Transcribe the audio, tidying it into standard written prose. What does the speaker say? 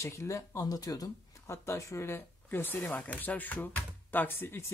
Şekilde anlatıyordum. Hatta şöyle göstereyim arkadaşlar. Şu Daxi X.